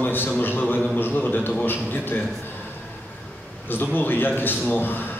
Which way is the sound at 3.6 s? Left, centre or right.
Left.